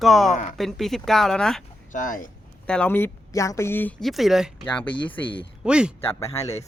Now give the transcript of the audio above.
ก็เป็นปี 19 แล้วนะ ใช่ แต่เรามียางปี 24 เลย ยางปี24 อุ้ย จัดไปให้เลย